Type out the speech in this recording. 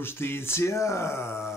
Giustizia.